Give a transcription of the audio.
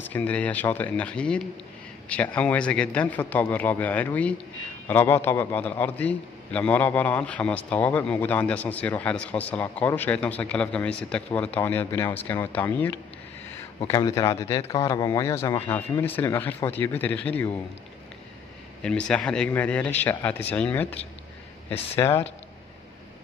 اسكندرية شاطئ النخيل. شقة مميزة جدا في الطابق الرابع علوي، رابع طابق بعد الأرضي. العمارة عبارة عن 5 طوابق، موجودة عندها أسانسير وحارس خاص للعقار. وشقتنا مسجلة في جمعية 6 أكتوبر التعاونية للبناء والإسكان والتعمير، وكاملة العدادات كهرباء مية زي ما إحنا عارفين بنستلم آخر فواتير بتاريخ اليوم. المساحة الإجمالية للشقة 90 متر. السعر.